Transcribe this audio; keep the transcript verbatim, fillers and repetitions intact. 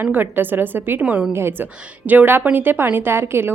घट्टसर असं पीठ मळून घ्यायचं. जेवढं आपण इथे पाणी तयार केलं.